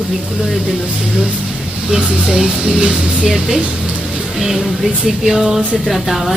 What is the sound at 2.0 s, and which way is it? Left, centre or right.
Speech, right.